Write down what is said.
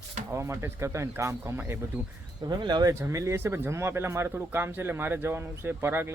ખાવા માટે જ કરતા હોય ને કામ કમા એ બધું. તો ફેમિલી, હવે જમી લઈએ છે, પણ જમવા પહેલાં મારે થોડું કામ છે, એટલે મારે જવાનું છે પરાગ.